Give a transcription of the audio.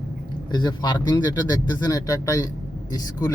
এই যে পার্কিং যেটা দেখতেছেন, এটা একটা স্কুল।